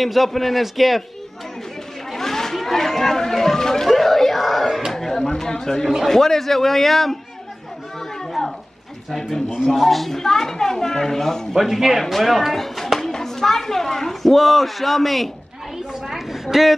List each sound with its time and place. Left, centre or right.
0.0 s speech: centre
2.0 s chatter: centre
3.9 s yell: centre
4.9 s a sound: centre
6.0 s a child's voice: centre
8.0 s children playing: centre
9.8 s speech: centre
10.1 s a child's voice: centre
11.5 s a woman's voice: centre
12.0 s speech: centre
14.3 s speech: centre
15.9 s a woman's voice: centre